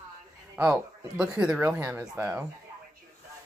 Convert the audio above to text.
Oh, look who the real ham is, though.